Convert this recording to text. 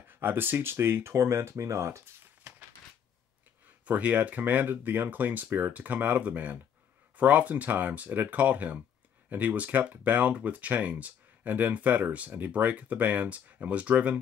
I beseech thee, torment me not. For he had commanded the unclean spirit to come out of the man. For oftentimes it had caught him, and he was kept bound with chains and in fetters, and he brake the bands, and was driven.